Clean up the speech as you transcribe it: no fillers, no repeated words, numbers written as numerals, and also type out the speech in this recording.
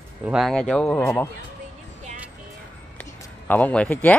Vườn hoa ngay chỗ Hồ Bóng Nguyệt cái chát.